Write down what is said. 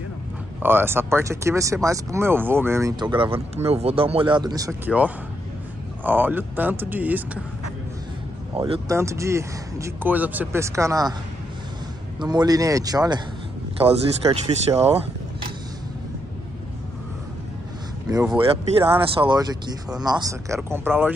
Ó, essa parte aqui vai ser mais pro meu vô mesmo, hein? Tô gravando pro meu vô dar uma olhada nisso aqui, ó. Olha o tanto de isca. Olha o tanto de coisa pra você pescar no molinete, olha. Aquelas iscas artificial, ó. Meu vô ia pirar nessa loja aqui. Fala, nossa, quero comprar a loja.